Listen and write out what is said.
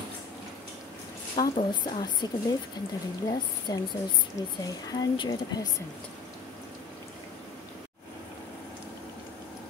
Bubbles are significantly less than those with 100%.